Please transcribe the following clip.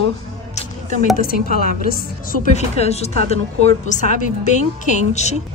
Também tá sem palavras. Super fica ajustada no corpo, sabe? Bem quente.